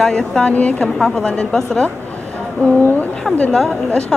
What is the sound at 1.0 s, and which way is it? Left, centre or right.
Speech, centre.